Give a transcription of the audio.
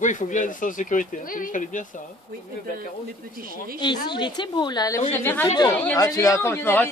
Oui, il faut bien la distance de sécurité. Oui, il fallait bien ça. Hein. Oui, mes petits chéris. Et il était beau là, vous avez raté. Il y en avait Ah, tu l'as complètement raté.